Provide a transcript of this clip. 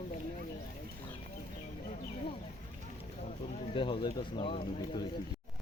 দেখা যাইতাছে না ভিতরে কি।